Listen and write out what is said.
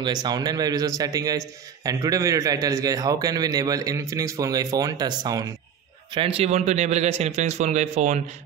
Guys, sound and vibration setting guys. And today video title is guys, how can we enable Infinix phone guys phone touch sound. Friends, we want to enable guys Infinix phone guys phone.